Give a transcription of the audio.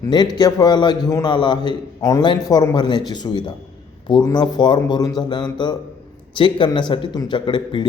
Net कॅफेवाला घेऊन आला आहे ऑनलाईन फॉर्म भरण्याची सुविधा. पूर्ण फॉर्म भरून झाल्यानंतर चेक करण्यासाठी तुमच्याकडे PDF.